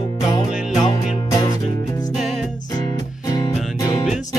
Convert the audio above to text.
Calling law enforcement business. Mind your business.